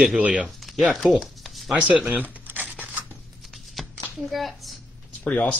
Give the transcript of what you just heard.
Julio. Yeah, cool. Nice hit, man. Congrats. It's pretty awesome.